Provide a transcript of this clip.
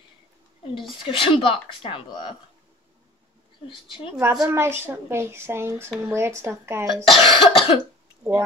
In the description box down below. Robin might be saying some weird stuff, guys.